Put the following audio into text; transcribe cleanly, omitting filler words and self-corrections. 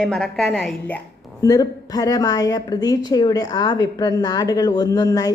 മറക്കാനായില്ല. നിർഭരമായ പ്രതീക്ഷയോടെ ആ വിപ്രൻ നാടുകൾ ഒന്നൊന്നായി.